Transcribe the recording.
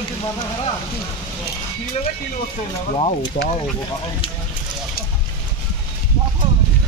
Wow, wow.